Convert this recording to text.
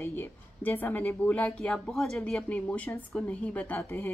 जैसा मैंने बोला कि आप बहुत जल्दी अपने इमोशंस को नहीं बताते हैं।